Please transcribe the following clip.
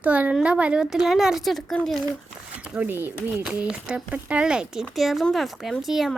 തോരണ്ട പരുവത്തിലാണ് അരച്ചെടുക്കേണ്ടത്. Video ഇഷ്ടപ്പെട്ടാൽ like ചെയ്യാനും subscribe ചെയ്യാൻ.